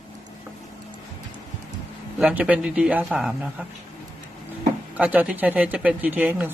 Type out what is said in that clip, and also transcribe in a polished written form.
แรมจะเป็น DDR3 นะครับ การ์ดจอที่ใช้ test จะเป็น GTX.